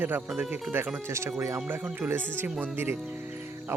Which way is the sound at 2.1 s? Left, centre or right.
Right.